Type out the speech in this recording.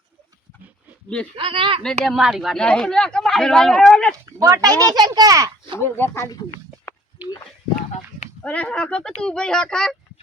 મેં દે મારી વાત. નહીં. પટાઈ દે શંકા. મેં દે ખાલી. અરે હાખો કે તું ભાઈ હાખા.